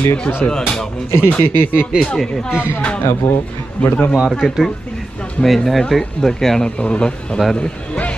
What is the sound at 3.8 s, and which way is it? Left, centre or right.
Speech, left.